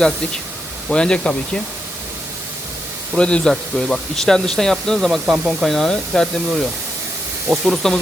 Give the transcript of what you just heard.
Düzelttik. Boyanacak tabii ki. Burayı da düzelttik böyle bak. İçten dıştan yaptığınız zaman tampon kaynağını tertemiz oluyor. Osman ustamız.